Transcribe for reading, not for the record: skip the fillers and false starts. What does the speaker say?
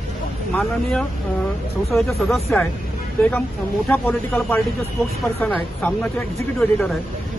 माननीय संसदेचे सदस्य आहेत, ते एका मोठ्या पॉलिटिकल पार्टीचे स्पोक्स पर्सन आहेत, सामनाचे एक्झिक्युटिव्ह एडिटर आहेत.